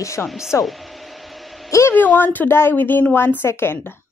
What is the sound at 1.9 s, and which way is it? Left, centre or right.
Speech, left.